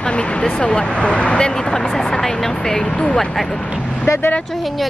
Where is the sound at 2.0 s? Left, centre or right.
Centre.